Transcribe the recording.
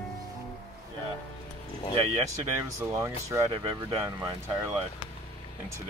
Yeah, yesterday was the longest ride I've ever done in my entire life. And today.